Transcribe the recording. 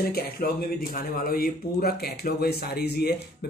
मैं कैटलॉग में भी दिखाने वाला हूँ, ये पूरा कैटलॉग वाइज साड़ीज ही है। मैं।